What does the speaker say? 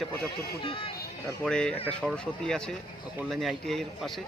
75 ফুটে, তারপরে একটা সরস্বতী আছে কল্যাণী আইটিআইয়ের পাশে।